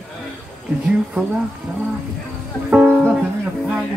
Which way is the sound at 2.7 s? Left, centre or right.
Right.